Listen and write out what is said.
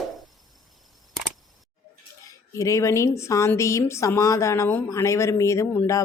இறைவனின் சாந்தியும் சமாதானமும் அனைவர் மீதும் உண்டாவதாக.